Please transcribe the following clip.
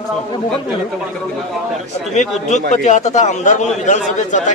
जनतेला तर उत्तर दिलेलं आहे. तुम्ही एक उद्योगपती आहात, आता आमदार म्हणून विधानसभेत जाता.